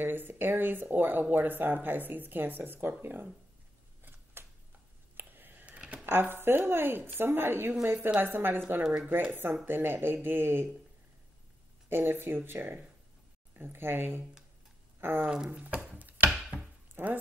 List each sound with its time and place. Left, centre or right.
0.0 s speech: right
4.0 s a sound: right
6.0 s speech: right
8.8 s speech: centre
9.3 s speech: right
11.9 s speech: right
15.3 s speech: centre
15.9 s chopping: right
16.9 s a sound: right